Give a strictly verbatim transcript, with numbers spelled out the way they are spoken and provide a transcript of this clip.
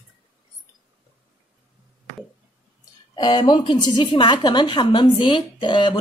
ممكن تضيفي معاه كمان حمام زيت.